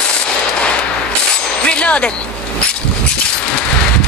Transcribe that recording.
Reloaded.